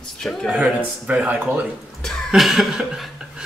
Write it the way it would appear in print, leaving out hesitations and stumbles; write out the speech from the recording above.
Check it I heard it's very high quality.